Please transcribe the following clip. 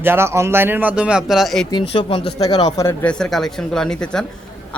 যারা অনলাইনের মাধ্যমে আপনারা এই 350 টাকার অফারের ড্রেসের কালেকশনগুলো নিতে চান।